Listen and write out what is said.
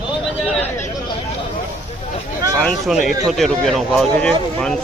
578 રૂપિયાનો ભાવ છે.